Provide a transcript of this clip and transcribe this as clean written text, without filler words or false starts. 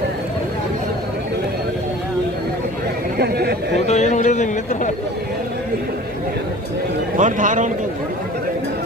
Photo ಏನು ಹೊಡಿಯೋದು ಹಿಂಗೆ ನಿಂತ್ರ ಹೊಂಟ್ ಹಾರ ಹೊಂಟು.